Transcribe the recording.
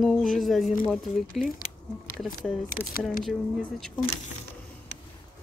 Но уже за зиму отвыкли. Красавица с оранжевым язычком.